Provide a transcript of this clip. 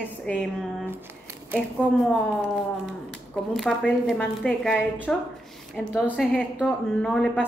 Es como un papel de manteca hecho, entonces esto no le pasa.